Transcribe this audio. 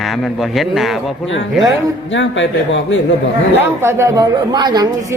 หามันบ่เห็นหน้าบ่ผู้ลุง เห็น ย่างไปไปบอกเลขแล้วบอก ย่างไปไปบอกมาหยังสิ